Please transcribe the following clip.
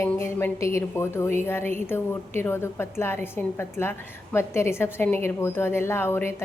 ಎಂಗೇಜ್ಮೆಂಟಿಗಿರ್ಬೋದು, ಈಗ ಇದು ಹುಟ್ಟಿರೋದು ಪತ್ಲ, ಅರಿಶಿನ ಪತ್ಲ, ಮತ್ತು ರಿಸೆಪ್ಷನ್ನಿಗಿರ್ಬೋದು, ಅದೆಲ್ಲ ಅವರೇ.